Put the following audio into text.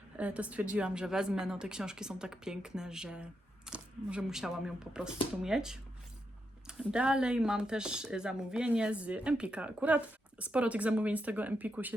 To stwierdziłam, że wezmę. No te książki są tak piękne, że musiałam ją po prostu mieć. Dalej mam też zamówienie z Empika. Akurat sporo tych zamówień z tego Empiku się